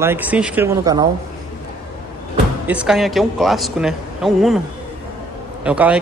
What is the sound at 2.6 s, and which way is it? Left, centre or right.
Speech, centre.